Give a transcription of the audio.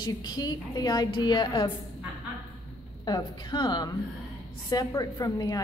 You keep the idea of come separate from the